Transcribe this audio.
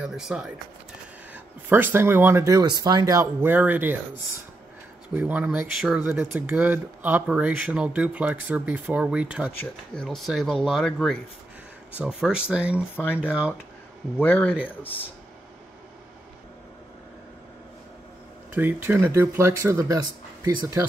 Other side. First thing we want to do is find out where it is. So we want to make sure that it's a good operational duplexer before we touch it. It'll save a lot of grief. So first thing, find out where it is. To tune a duplexer, the best piece of test